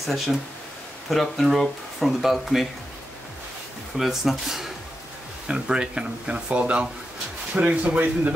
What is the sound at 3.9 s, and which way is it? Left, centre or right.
Speech, centre.